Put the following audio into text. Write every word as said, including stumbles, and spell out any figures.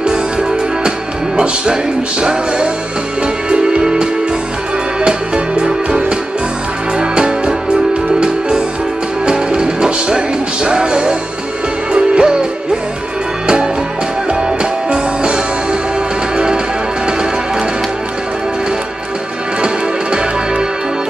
Mustang Sally. Mustang Sally. Yeah, yeah.